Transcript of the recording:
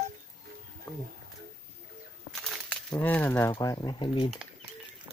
Anai, nao kuai anai, hết pin.